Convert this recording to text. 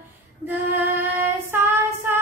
ध सा सा।